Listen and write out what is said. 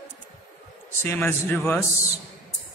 Same as reverse.